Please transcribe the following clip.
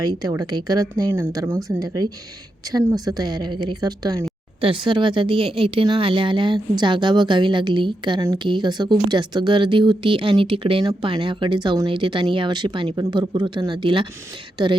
तेवढं काही करत नाही. नंतर मग संध्याकाळी छान मस्त तयारी वगैरे करतो. आणि तर सर्वात आधी इथे ना आल्या आल्या जागा बघावी लागली, कारण की कसं खूप जास्त गर्दी होती आणि तिकडे ना पाण्याकडे जाऊ नाही देत आणि यावर्षी पाणी पण भरपूर होतं नदीला. तर.